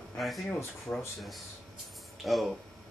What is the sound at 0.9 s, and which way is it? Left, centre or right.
Speech, left.